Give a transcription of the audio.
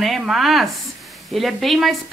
Né? Mas ele é bem mais